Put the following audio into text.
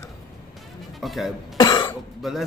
Okay, but let's.